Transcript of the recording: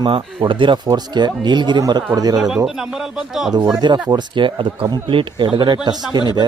ಹೊಡೆದಿರೋ ಫೋರ್ಸ್ಗೆ ನೀಲಗಿರಿ ಮರಕ್ಕೆ ಹೊಡೆದಿರೋದು. ಅದು ಹೊಡೆದಿರೋ ಫೋರ್ಸ್ಗೆ ಅದು ಕಂಪ್ಲೀಟ್ ಎಡಗಡೆ ಟಸ್ಕ್ ಏನಿದೆ.